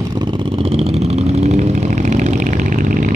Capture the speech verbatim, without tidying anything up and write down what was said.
(no speech)